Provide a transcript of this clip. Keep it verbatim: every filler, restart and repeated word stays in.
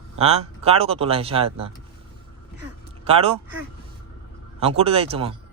हा, काढू का तुला हे शाळेत ना? काढू? हा, कुठे जायचं मग?